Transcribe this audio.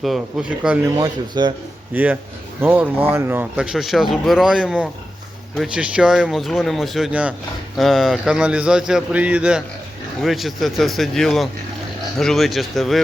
То по фекальній масі все є нормально. Так що зараз убираємо, вичищаємо, дзвонимо сьогодні, каналізація приїде, вичисте це все діло. Кажу, вичисте,